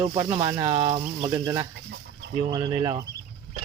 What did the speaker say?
So far naman, maganda na yung ano nila oh.